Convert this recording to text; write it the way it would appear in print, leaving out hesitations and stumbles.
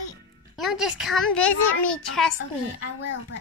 No, just come visit me. Trust me. I will, but.